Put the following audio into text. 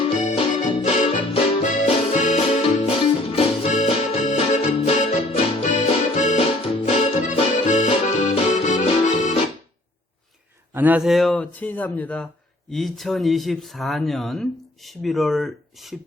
안녕하세요. 최이사입니다. 2024년 11월